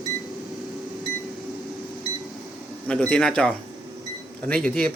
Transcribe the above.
มาดูที่หน้าจอ ตอนนี้อยู่ที่